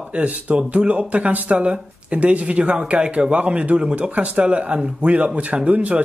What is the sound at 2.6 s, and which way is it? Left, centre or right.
Speech, right.